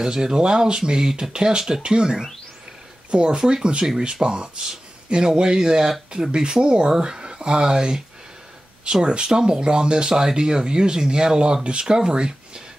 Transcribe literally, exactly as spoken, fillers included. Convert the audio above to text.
It allows me to test a tuner for frequency response in a way that before I sort of stumbled on this idea of using the Analog Discovery,